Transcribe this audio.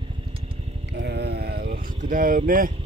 그 다음에.